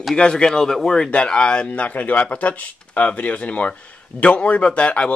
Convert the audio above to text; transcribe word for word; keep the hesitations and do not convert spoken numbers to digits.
You guys are getting a little bit worried that I'm not gonna do iPod Touch uh, videos anymore. Don't worry about that. I will.